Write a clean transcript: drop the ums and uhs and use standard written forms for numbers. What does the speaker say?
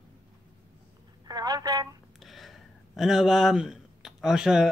Hello, Holden. Hello, also.